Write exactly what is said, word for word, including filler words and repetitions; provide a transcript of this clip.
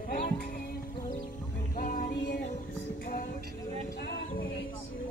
I can't put nobody else above you. I hate to.